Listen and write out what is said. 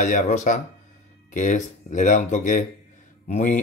Rosa, que le da un toque muy